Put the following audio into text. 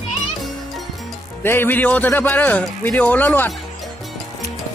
เดี๋ยววิดีโอจะได้ไปเด้อวิดีโอแล้วลวด